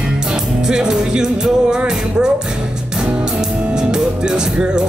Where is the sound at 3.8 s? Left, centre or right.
Centre.